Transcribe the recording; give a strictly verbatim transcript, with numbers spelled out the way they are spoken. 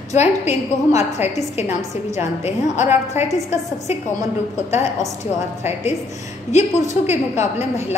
Joint pain को हम arthritis के नाम से भी जानते हैं और आर्थराइटिस का सबसे कॉमन रूप होता है ऑस्टियोआर्थराइटिस। ये पुरुषों के मुकाबले महिलाओं।